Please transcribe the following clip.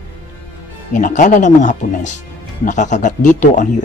Inakala ng mga Hapones nakakagat dito ang